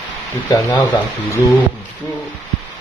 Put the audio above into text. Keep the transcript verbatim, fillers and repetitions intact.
Itu tanah orang dulu itu.